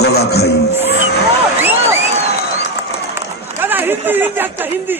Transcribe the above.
গলা খাই। দাদা, হিন্দি, হিন্দি, একটা হিন্দি।